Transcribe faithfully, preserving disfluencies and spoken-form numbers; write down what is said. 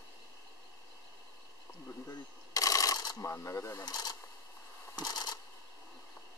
今度左。真ん中だよな。